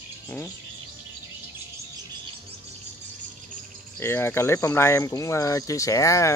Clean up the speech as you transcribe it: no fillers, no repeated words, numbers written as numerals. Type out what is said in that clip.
Thì clip hôm nay em cũng chia sẻ.